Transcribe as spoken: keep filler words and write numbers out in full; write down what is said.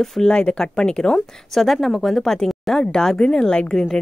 ஃபுல்லாக இதை கட் பண்ணிக்கிறோம். ஸோ that நமக்கு வந்து பார்த்திங்கன்னா dark green and light green.